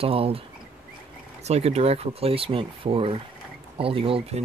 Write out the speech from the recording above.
Installed. It's like a direct replacement for all the old pin.